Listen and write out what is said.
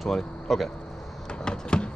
20. Okay.